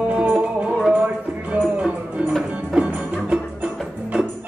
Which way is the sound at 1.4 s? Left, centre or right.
Right.